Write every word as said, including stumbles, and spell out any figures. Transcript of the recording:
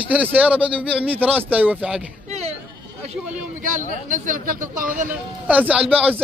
يشتري سيارة بده يبيع مية راس تا يوفي حقه. إيه أشوف اليوم قال نزل الثلاث الطاولة. هسه الباعوا.